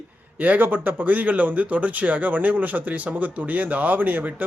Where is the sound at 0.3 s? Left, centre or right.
Right.